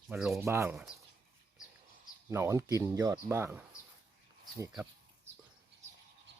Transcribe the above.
มาลงบ้าง หนอนกินยอดบ้าง นี่ครับ